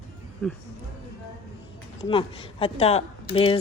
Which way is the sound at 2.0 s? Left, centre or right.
Centre.